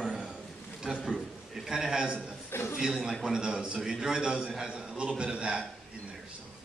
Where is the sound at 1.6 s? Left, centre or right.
Centre.